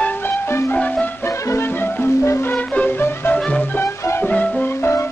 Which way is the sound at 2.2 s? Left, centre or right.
Left.